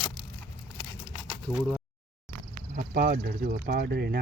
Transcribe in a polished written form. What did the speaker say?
તોડવા. આ પાવડર જુઓ, પાવડર એના.